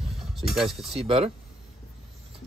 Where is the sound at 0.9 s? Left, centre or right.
Right.